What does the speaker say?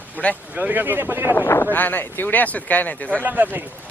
कुठे? हा, नाही, तेवढे असतात, काय नाही त्याचं. जात नाही.